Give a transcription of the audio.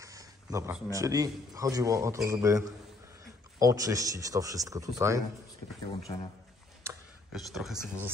Dobra, czyli chodziło o to, żeby oczyścić to wszystko tutaj. Wszystkie takie łączenia. Jeszcze trochę syfu.